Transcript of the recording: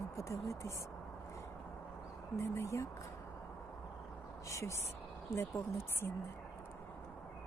Подивитись не на як щось неповноцінне.